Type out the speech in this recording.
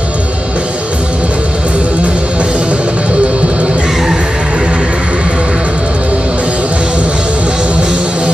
(no speech)